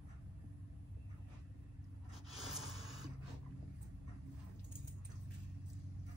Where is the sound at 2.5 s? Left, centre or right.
Centre.